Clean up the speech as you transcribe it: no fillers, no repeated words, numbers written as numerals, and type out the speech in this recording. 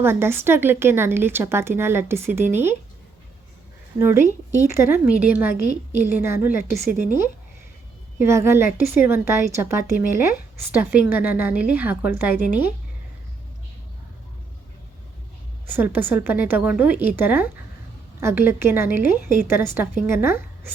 ಒಂದಷ್ಟು ಅಗಲಕ್ಕೆ ನಾನಿಲ್ಲಿ ಚಪಾತಿನ ಲಟ್ಟಿಸಿದ್ದೀನಿ. ನೋಡಿ, ಈ ಥರ ಮೀಡಿಯಮ್ ಆಗಿ ಇಲ್ಲಿ ನಾನು ಲಟ್ಟಿಸಿದ್ದೀನಿ. ಇವಾಗ ಲಟ್ಟಿಸಿರುವಂಥ ಈ ಚಪಾತಿ ಮೇಲೆ ಸ್ಟಫಿಂಗನ್ನು ನಾನಿಲ್ಲಿ ಹಾಕ್ಕೊಳ್ತಾ ಇದ್ದೀನಿ. ಸ್ವಲ್ಪ ಸ್ವಲ್ಪನೇ ತಗೊಂಡು ಈ ಥರ ಅಗಲಕ್ಕೆ ನಾನಿಲ್ಲಿ ಈ ಥರ ಸ್ಟಫಿಂಗನ್ನು.